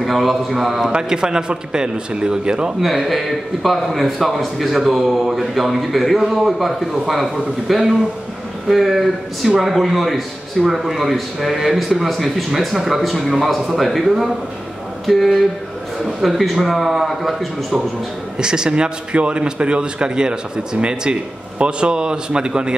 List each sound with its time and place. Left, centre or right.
0.0 s a man's voice: centre
0.9 s a man's voice: centre
2.8 s a man's voice: centre
18.4 s a man's voice: centre